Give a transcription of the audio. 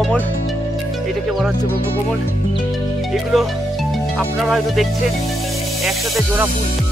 কমল, এটাকে বলা হচ্ছে ব্রহ্মকমল। এগুলো আপনারা হয়তো দেখছেন একসাথে জোড়া ফুল।